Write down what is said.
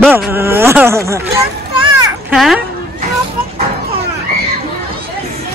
Ha?